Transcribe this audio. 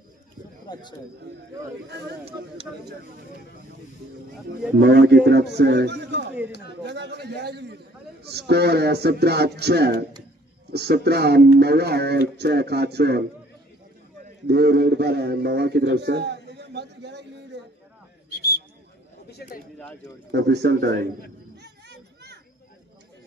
मवा की तरफ से स्कोर है 17-6, 17 मवा और 6 खाचरोद। देव रेड पर है मवा की तरफ से। Official time.